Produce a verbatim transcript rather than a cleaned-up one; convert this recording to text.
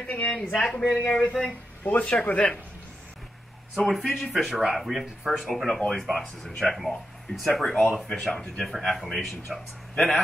In, he's acclimating everything, but let's check with him. So when Fiji fish arrive, we have to first open up all these boxes and check them all. We separate all the fish out into different acclimation tubs. Then